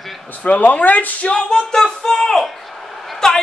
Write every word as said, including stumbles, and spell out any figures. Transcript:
Goes for a long range shot. What the fuck? That